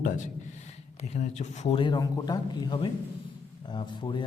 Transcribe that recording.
আছে। এখানে হচ্ছে ফোরের অঙ্কটা কি হবে? ফোরে।